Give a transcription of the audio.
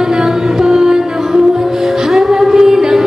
Ng panahon, harapin ang